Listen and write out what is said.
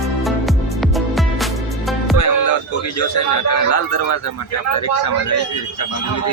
ભાઈ, અમદાવાદ પહોંચી જશે ને અત્યારે લાલ દરવાજા માટે આપણે રિક્ષામાં જઈએ છીએ. રિક્ષા બાંધી લીધી.